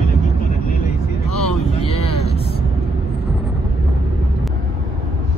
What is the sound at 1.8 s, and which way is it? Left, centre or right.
Vehicle, left.